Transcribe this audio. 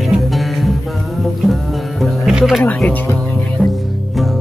Ito pa naman.